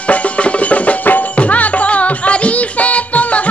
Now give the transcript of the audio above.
हाँको अरी से तुम।